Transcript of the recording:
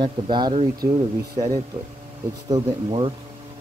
The battery too to reset it, but it still didn't work.